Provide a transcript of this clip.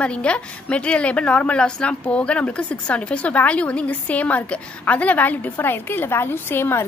மாதிரி இங்கே material labour normal லாஸ்லாம் போக நம்மளுக்கு 675. ஸோ வேல்யூ வந்து இங்கே சேமாக இருக்குது. அதில் வேல்யூ டிஃபர் ஆயிருக்கு, இல்லை வேல்யூ சேமாக.